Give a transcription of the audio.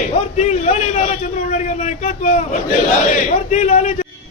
వర్ధిల్లాలి నారా చంద్రబాబు నాయుడు గారి నాయకత్వం వర్ధిల్లాలి.